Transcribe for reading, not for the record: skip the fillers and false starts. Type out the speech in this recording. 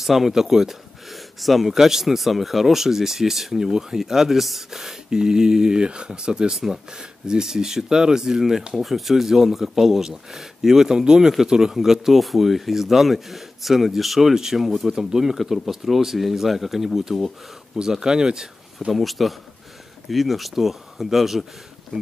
Самый такой вот, самый качественный, самый хороший. Здесь есть у него и адрес, и, соответственно, здесь и счета разделены. В общем, все сделано как положено. И в этом доме, который готов и сданный, цены дешевле, чем вот в этом доме, который построился. Я не знаю, как они будут его узаканивать, потому что видно, что даже